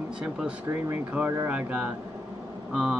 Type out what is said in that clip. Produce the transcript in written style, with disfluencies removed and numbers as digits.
Simple screen recorder. I got.